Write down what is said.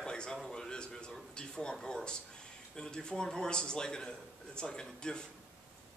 Legs, I don't know what it is, but it's a deformed horse. And the deformed horse is like in a GIF.